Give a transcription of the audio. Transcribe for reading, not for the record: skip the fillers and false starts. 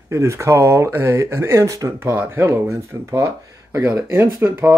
It is called an Instant Pot. Hello, Instant Pot. I got an Instant Pot.